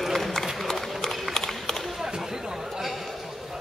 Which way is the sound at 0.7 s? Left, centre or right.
Centre.